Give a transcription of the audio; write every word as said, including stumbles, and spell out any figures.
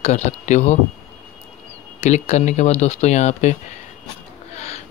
कर सकते हो। क्लिक करने के बाद दोस्तों यहाँ पे।